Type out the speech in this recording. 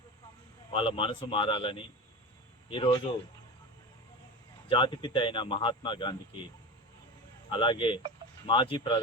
వాళ్ళ మనసు మారాలని ఈరోజు జాతిపిత అయిన మహాత్మా గాంధీకి, అలాగే మాజీ ప్రధాని.